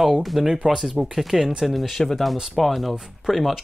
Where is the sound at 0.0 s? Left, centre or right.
Centre.